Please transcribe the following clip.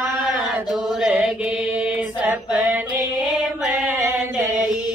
दुर्गे सपने में।